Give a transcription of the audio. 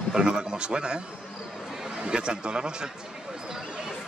Pero no ve cómo suena, ¿eh? ¿Y qué están toda la noche?